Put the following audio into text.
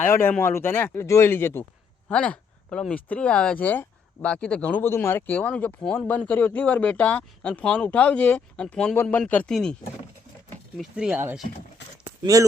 આયો ડેમો આલું તને, એટલે જોઈ લીજે તું. હા ને, પેલો મિસ્ત્રી આવે છે. બાકી તો ઘણું બધું મારે કહેવાનું છે. ફોન બંધ કર્યો એટલી વાર બેટા, અને ફોન ઉઠાવજે અને ફોન બોન બંધ કરતી નહીં. મિસ્ત્રી આવે છે, મેલું.